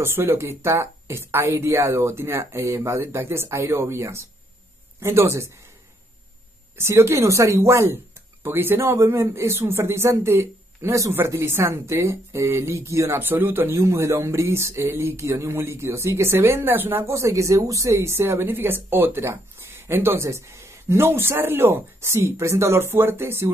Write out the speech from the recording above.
Suelo que está aireado, tiene bacterias aerobias. Entonces, si lo quieren usar igual, porque dice, no, es un fertilizante, no es un fertilizante líquido en absoluto, ni humus de lombriz líquido, ni humus líquido, ¿sí? Que se venda es una cosa y que se use y sea benéfica es otra. Entonces, no usarlo, sí, presenta olor fuerte, si